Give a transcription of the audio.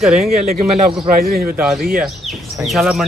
करेंगे, लेकिन मैंने आपको प्राइस रेंज बता दी है। इंशाल्लाह।